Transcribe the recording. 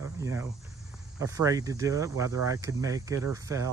you know, afraid to do it, whether I could make it or fail.